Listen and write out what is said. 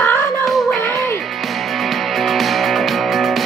Run away!